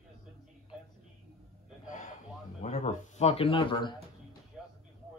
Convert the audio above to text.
Whatever fucking ever.